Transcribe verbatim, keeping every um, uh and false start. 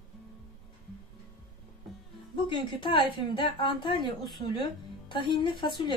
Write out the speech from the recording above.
Bugünkü tarifimde Antalya usulü tahinli fasulye.